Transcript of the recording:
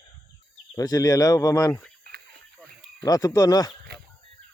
โดยเฉลี่ยแล้วประมาณ รอดทุกต้นเนาะ